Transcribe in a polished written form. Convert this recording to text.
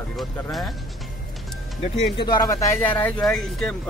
विरोध कर रहे हैं। देखिए, इनके द्वारा बताया जा रहा है जो है इनके।